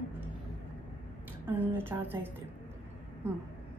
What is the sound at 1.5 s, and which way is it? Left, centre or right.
Speech, centre.